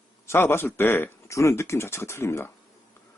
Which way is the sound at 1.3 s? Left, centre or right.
Left.